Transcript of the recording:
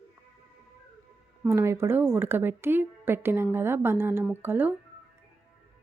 మనం ఇప్పుడు ఉడకబెట్టి పెట్టినాం కదా బనానా ముక్కలు.